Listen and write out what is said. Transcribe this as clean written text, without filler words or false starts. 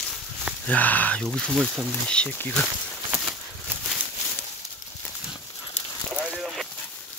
야, 여기 숨어 있었네, 이 새끼가.